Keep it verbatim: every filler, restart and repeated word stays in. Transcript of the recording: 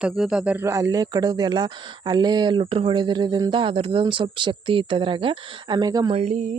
ತೆಗೆದು ಅದರ ಅಲ್ಲೇ ಕಡಿದು ಎಲ್ಲ ಅಲ್ಲೇ ಲುಟ್ರು ಹೊಡೆದ್ರಿಂದ ಅದ್ರದ್ದೊಂದು ಸ್ವಲ್ಪ ಶಕ್ತಿ ಇತ್ತು ಅದ್ರಾಗ. ಆಮ್ಯಾಗ ಮಳ್ಳಿ.